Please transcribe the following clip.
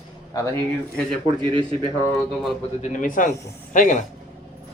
आता ही ह्याच्या पुढची रेसिपी हळूहळू तुम्हाला पद्धतीने मी सांगतो, आहे का ना?